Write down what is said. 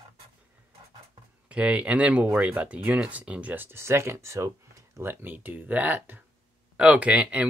Okay, and then we'll worry about the units in just a second. So let me do that. Okay, and